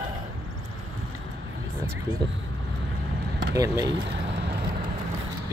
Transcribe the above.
That's cool. Handmade.